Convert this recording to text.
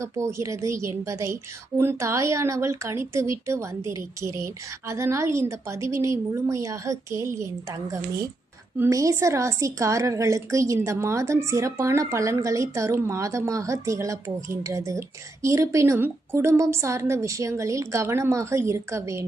போகிறது என்பதை உன் தாயானவள் கணித்துவிட்டு வந்திருக்கிறேன். அதனால் இந்த பதிவினை முழுமையாக கேள் என் தங்கமே. மேச ராசிக்காரர்களுக்கு இந்த மாதம் சிறப்பான பலன்களை தரும் மாதமாக திகழப்போகின்றது. இருப்பினும் குடும்பம் சார்ந்த விஷயங்களில் கவனமாக இருக்க வேண்டும்.